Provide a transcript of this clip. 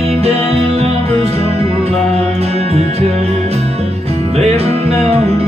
Day lovers don't lie when they tell you they never know.